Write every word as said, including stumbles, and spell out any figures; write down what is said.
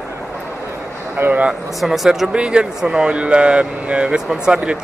Allora, sono Sergio Brigel, sono il eh, responsabile.